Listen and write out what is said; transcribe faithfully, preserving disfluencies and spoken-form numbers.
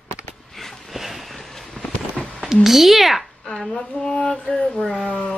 Yeah! I'm a vlogger, bro.